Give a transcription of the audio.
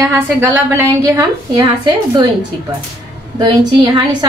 यहाँ से गला बनाएंगे हम, यहाँ से 2 इंची पर 2 इंची यहाँ निशान।